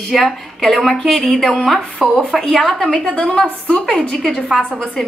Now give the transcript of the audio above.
Que ela é uma querida, uma fofa, e ela também tá dando uma super dica de faça você